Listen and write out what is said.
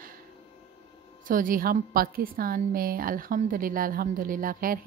सो जी हम पाकिस्तान में अल्हम्दुलिल्लाह अल्हम्दुलिल्लाह खैर।